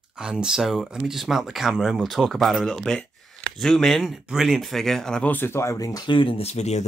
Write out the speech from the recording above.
And so let me just mount the camera and we'll talk about her a little bit. Zoom in, brilliant figure. And I've also thought I would include in this video the